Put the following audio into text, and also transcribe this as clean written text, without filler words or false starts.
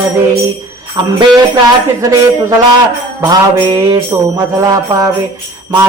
देई. अंबे प्रार्थिसले तुझला भावे तो मजला पावे.